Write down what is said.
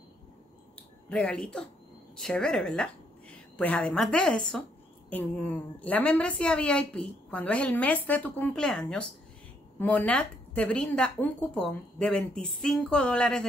Regalito, chévere, ¿verdad? Pues además de eso, en la membresía VIP, cuando es el mes de tu cumpleaños, Monat te brinda un cupón de $25 de